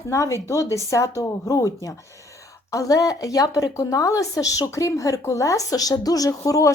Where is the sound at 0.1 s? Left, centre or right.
Left.